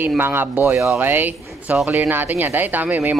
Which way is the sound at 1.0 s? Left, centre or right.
Right.